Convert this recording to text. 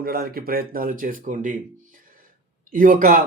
ఉండడానికి ప్రయత్నాలు చేసుకోండి. ఈ యొక్క.